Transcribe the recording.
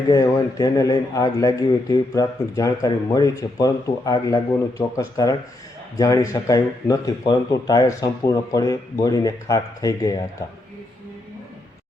ગયા હોય તેને લઈને આગ લાગી હોય તેવી પ્રાથમિક જાણકારી મળી છે, પરંતુ આગ લાગવાનું ચોક્કસ કારણ જાણી શકાયું નથી. પરંતુ ટાયર સંપૂર્ણપણે બળીને ખાખ થઈ ગયા હતા.